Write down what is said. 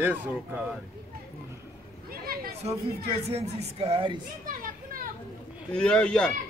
Hazel Kahari. So 50 cents is Kaharis. Yeah.